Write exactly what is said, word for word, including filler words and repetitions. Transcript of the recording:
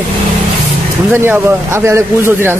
हुन्छ नि, अब आफूले आफूले कुल सोचिरहन्छ।